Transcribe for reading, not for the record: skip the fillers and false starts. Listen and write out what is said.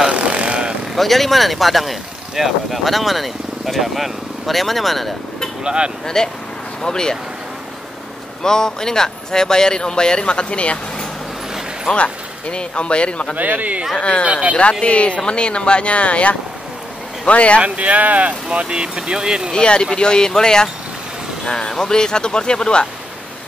Lumayan. Bang Jali mana nih Padang ya? Ya, Padang. Padang mana nih? Pariaman. Pariamannya mana ada? Gulaan. Nah, Dek, mau beli ya? Mau ini nggak? Saya bayarin, Om bayarin makan sini ya. Mau nggak? Ini Om bayarin makan sini. Gratis, temenin mbaknya ya. Boleh ya? Kan dia mau di videoin. Iya, di videoin, boleh ya? Nah, mau beli satu porsi apa dua?